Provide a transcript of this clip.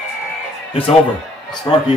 It's over. Sparky.